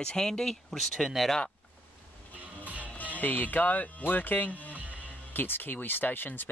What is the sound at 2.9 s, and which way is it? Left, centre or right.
Speech, left.